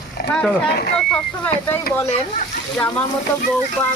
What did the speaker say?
হ্যাঁ, স্যার তো সবসময় এটাই বলেন যে আমার মতো বউ।